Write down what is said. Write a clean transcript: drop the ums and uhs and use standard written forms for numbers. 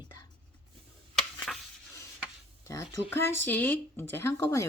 자, 두 칸씩 이제 한꺼번에.